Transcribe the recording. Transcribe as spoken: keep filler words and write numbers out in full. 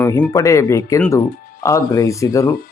ಹಿಂಪಡೆಯಬೇಕೆಂದು ಆಗ್ರಹಿಸಿದರು.